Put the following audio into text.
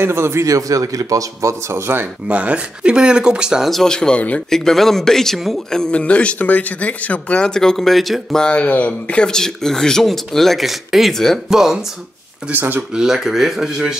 Einde van de video vertel ik jullie pas wat het zal zijn. Maar ik ben heerlijk opgestaan, zoals gewoonlijk. Ik ben wel een beetje moe en mijn neus zit een beetje dicht. Zo praat ik ook een beetje. Maar ik ga eventjes gezond lekker eten. Want het is trouwens ook lekker weer. Als je zo